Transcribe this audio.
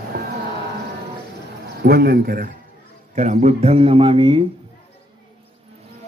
वंदन करा, करा. बुद्धं नमामि.